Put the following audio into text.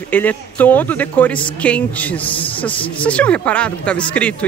Ele é todo de cores quentes. Vocês tinham reparado que estava escrito